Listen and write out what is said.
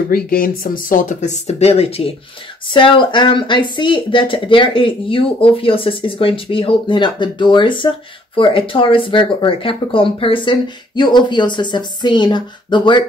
Regain some sort of a stability. So I see that there you, Ophiuchus, is going to be opening up the doors for a Taurus, Virgo, or a Capricorn person. You, Ophiuchus, have seen the work.